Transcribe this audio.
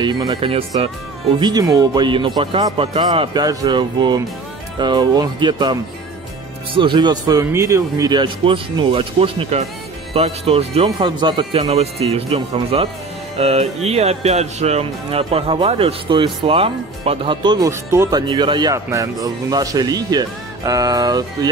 И мы наконец-то увидим его бои, но пока, опять же, он где-то живет в своем мире, в мире очкошника. Так что ждем, Хамзат, от тебя новостей, ждем, Хамзат. И опять же, поговаривают, что Ислам подготовил что-то невероятное в нашей лиге. Я